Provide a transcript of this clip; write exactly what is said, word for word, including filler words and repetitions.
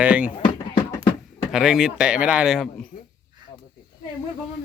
รง คันเร่งนี้แตะไม่ได้เลยครับ เนี่ยมือผมมัน